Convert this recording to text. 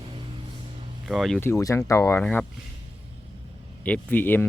ก็อยู่ที่อู่ช่างต่อนะครับ FVM.